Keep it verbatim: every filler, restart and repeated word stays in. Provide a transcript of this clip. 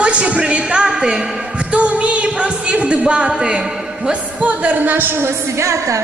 Хочу привітати, хто вміє про всіх дбати, господар нашого свята.